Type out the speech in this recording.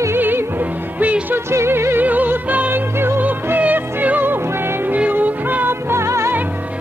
We shall cheer you, thank you, kiss you when you come back.